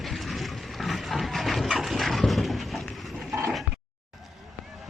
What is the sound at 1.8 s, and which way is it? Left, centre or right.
Dog, centre.